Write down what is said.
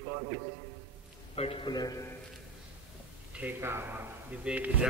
Call this particular theka or the way the